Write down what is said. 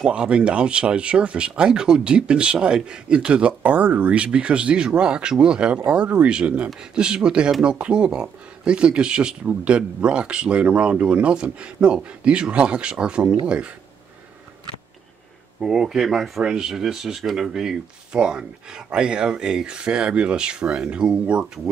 Swabbing the outside surface. I go deep inside into the arteries because these rocks will have arteries in them. This is what they have no clue about. They think it's just dead rocks laying around doing nothing. No, these rocks are from life. Okay, my friends, this is going to be fun. I have a fabulous friend who worked